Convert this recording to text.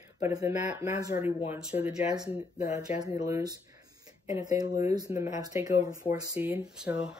But if the Mavs already won, so the Jazz need to lose. And if they lose, then the Mavs take over 4th seed. So